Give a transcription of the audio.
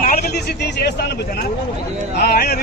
4 తీసి తీసి వేస్తాను ఆయన.